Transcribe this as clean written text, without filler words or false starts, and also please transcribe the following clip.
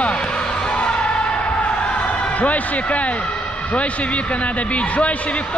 Жестче, Кай. Жестче, Вика, надо бить. Жестче, Виктория.